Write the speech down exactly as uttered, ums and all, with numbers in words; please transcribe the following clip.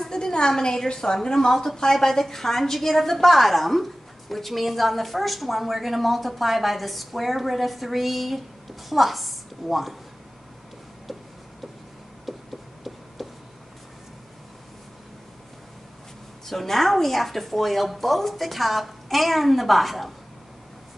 The denominator, so I'm going to multiply by the conjugate of the bottom, which means on the first one we're going to multiply by the square root of three plus one. So now we have to FOIL both the top and the bottom.